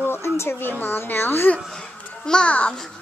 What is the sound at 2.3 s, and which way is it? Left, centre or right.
Speech, left.